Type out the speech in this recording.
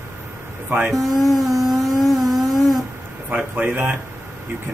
If I play that, you can